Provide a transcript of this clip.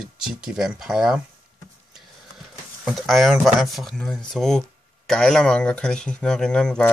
Cheeky Vampire. Und Iron war einfach nur ein so geiler Manga, kann ich mich nur erinnern, weil.